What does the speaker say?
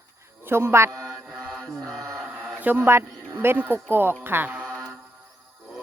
ชมบัตร ชมบัตรเบนกกอกค่ะ